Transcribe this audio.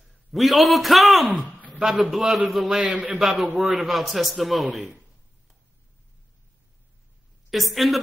We overcome by the blood of the Lamb and by the word of our testimony. It's in the